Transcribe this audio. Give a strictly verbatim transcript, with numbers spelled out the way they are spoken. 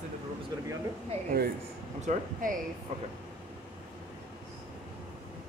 The room is gonna be under? Hayes. Hayes. I'm sorry? Hayes. Okay.